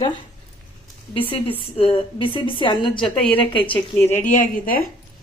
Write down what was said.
ಬಿಸಿ ಬಿಸಿ ಬಿಸಿ ಬಿಸಿ ಅನ್ನದ ಜೊತೆ ಹೀರೆಕಾಯಿ ಚಟ್ನಿ ರೆಡಿಯಾಗಿದೆ.